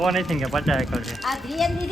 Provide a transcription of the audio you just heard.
નથી કે 50 એકર છે. આ ધ્રિયન.